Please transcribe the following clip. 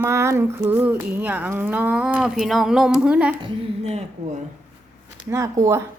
มันคืออีหยังเนาะพี่น้องนมหื้อนะ น่ากลัว น่ากลัว